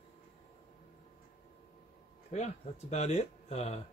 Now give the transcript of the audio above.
So yeah, that's about it.